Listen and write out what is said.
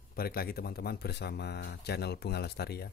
Balik lagi teman-teman bersama channel Bunga Lestari ya.